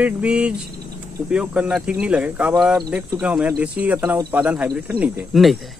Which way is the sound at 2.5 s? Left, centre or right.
Centre.